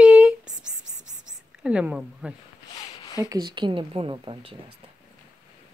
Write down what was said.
Ps, ps, ps, ps, ps. Hai la mamă, hai. Hai că zic că e nebună pancina asta.